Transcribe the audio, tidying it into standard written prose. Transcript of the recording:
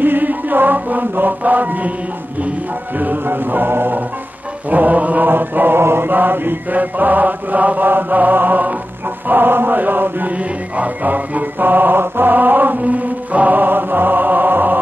1億の谷中のこの隣て桜花、花より赤く咲かんかな。